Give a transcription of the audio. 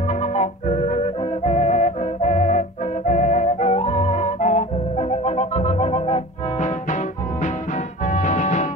(no speech)